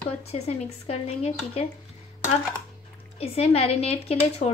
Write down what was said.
तो अच्छे से मिक्स कर लेंगे, ठीक है। अब इसे मैरिनेट के लिए छोड़।